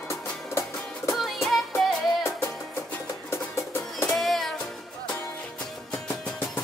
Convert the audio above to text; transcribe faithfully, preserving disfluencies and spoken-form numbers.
Ooh, yeah. Ooh, yeah.